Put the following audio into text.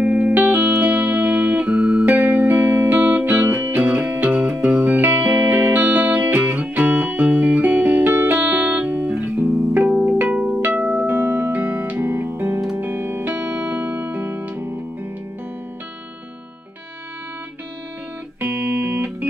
(no speech)